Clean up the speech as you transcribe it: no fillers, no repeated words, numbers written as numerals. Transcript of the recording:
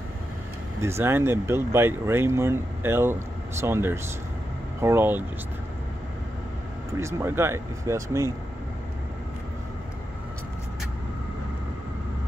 Designed and built by Raymond L. Saunders, horologist. Pretty smart guy, if you ask me.